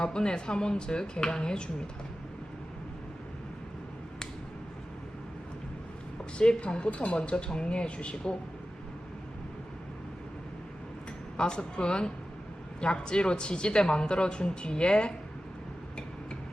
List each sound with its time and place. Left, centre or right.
0.0 s speech: centre
6.4 s speech: centre
11.3 s speech: centre